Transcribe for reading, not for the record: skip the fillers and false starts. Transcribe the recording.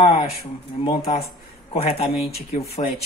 Baixo, montar corretamente aqui o flat.